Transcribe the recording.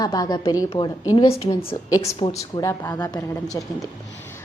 బాగా పెరిగిపోవడం, investments, exports కూడా బాగా పెరగడం జరిగింది.